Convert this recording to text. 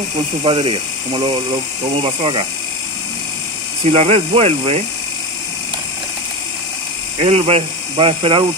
Con sus baterías, como pasó acá. Si la red vuelve, él va a esperar un